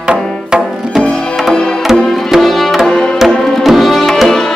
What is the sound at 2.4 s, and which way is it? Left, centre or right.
Music, centre.